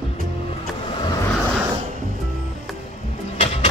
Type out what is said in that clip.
(no speech)